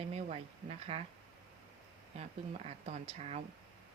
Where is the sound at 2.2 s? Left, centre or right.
Right.